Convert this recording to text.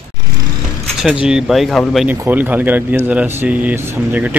अच्छा जी, bike Howell भाई ने खोल खाल के रख दिया, ज़रा सी समझे।